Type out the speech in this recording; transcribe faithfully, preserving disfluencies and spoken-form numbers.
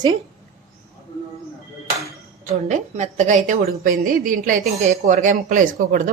చూడండి, మెత్తగా అయితే ఉడికిపోయింది. దీంట్లో అయితే ఇంకే కూరగాయ ముక్కలు వేసుకోకూడదు.